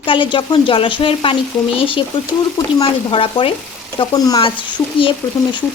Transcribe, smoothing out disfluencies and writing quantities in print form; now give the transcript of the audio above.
কালে যখন জলাশয়ের পানি কমে এসে প্রচুর পুঁটি মাছ ধরা পড়ে, তখন মাছ শুকিয়ে প্রথমে।